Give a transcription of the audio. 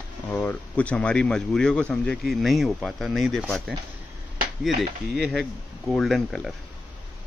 और कुछ हमारी मजबूरियों को समझे कि नहीं हो पाता, नहीं दे पाते हैं। ये देखिए, ये है गोल्डन कलर।